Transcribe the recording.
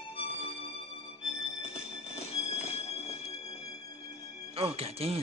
Oh, goddamn.